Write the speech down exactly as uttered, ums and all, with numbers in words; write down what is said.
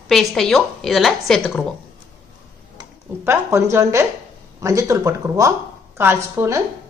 பேஸ்ட்டையும் இதில் சேர்த்துக்குருவோம். இப்போ கொஞ்சோண்டு மஞ்சத்தூள் போட்டுக்குருவோம். கால் ஸ்பூனு.